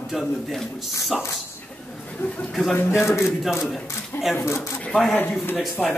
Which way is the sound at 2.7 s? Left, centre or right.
Left.